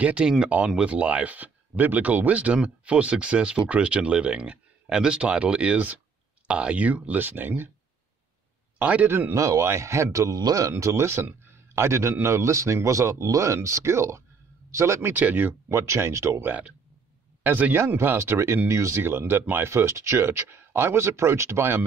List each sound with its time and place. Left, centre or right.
0.0 s speech: centre
8.7 s speech: right
9.3 s a man's voice: right
10.7 s a man's voice: right
15.7 s a man's voice: right
17.4 s a man's voice: right